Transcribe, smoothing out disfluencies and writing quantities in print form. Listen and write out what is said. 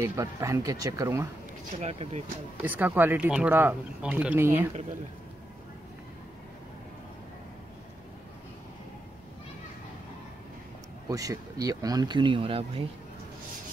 एक बार पहन के चेक करूँगा। चला के देख। इसका क्वालिटी थोड़ा ठीक नहीं है। ये ऑन क्यों नहीं हो रहा भाई?